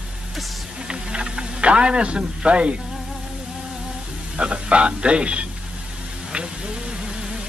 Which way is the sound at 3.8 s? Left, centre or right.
Right.